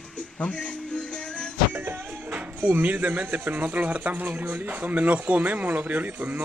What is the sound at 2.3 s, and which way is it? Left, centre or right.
Speech, right.